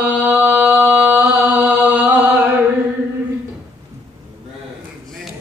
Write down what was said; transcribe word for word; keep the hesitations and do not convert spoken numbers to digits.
Amen.